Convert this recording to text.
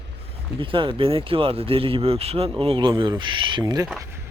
Bir tane benekli vardı deli gibi öksüren, onu bulamıyorum şimdi.